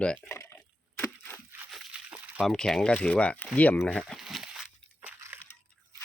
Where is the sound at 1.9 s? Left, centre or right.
Centre.